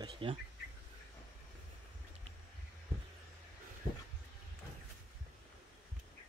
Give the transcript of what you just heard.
Guys ya.